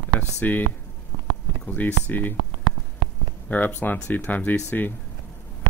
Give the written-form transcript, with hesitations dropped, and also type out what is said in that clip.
FC equals EC, or epsilon C times EC.